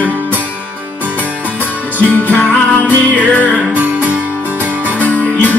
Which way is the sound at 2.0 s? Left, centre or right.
Left.